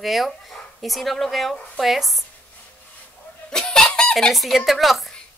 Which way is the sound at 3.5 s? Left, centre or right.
Centre.